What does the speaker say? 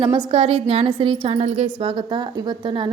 ನಮಸ್ಕಾರ ರೀ, ಜ್ಞಾನಸಿರಿ ಚಾನಲ್ಗೆ ಸ್ವಾಗತ. ಇವತ್ತು ನಾನು.